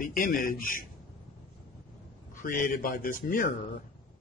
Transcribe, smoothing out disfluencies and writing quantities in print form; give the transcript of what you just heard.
The image created by this mirror.